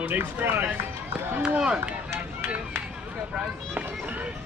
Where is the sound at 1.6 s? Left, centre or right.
Centre.